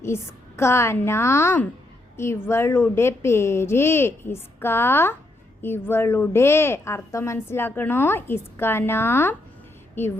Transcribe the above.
ഇസ്കാ നാം ഇവളുടെ പേര്. ഇസ്കാ ഇവളുടെ, അർത്ഥം മനസ്സിലാക്കണോ? ഇസ്കാ നാം.